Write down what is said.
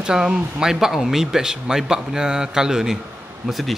Macam Maybach oh, Maybach punya colour ni Mercedes.